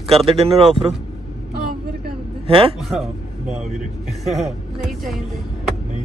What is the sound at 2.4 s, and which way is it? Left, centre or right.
Speech, right.